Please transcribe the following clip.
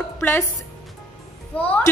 Plus 4.